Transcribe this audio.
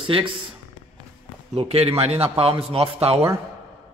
6, located in Marina Palms North Tower.